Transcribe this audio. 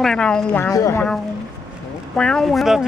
It's not.